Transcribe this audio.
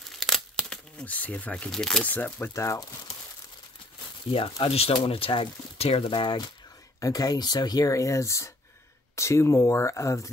Let's see if I can get this up without. Yeah, I just don't want to tear the bag. Okay, so here is two more of